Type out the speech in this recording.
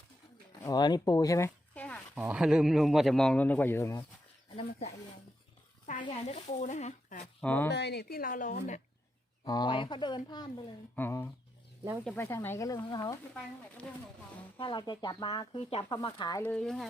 อ๋ออันนี้ปูใช่ไหม ใช่ค่ะ อ๋อลืมว่าจะมองนู้นนึกว่าอยู่ตรงนู้น อันนั้นมันสระใหญ่ สายใหญ่นี่ก็ปูนะคะ อ๋อ หมดเลยเนี่ยที่เราล้อมเนี่ย อ๋อ ปล่อยเขาเดินผ่านไปเลย อ๋อ แล้วจะไปทางไหนก็เรื่องของเขา ไปทางไหนก็เรื่องของเขา ถ้าเราจะจับมาคือจับเขามาขายเลยใช่ไหม?